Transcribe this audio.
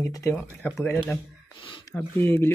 Kita tengok apa kat dalam. Habis bilik.